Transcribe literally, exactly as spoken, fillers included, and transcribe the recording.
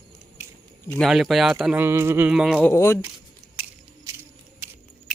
Dinali pa yata ng mga uod.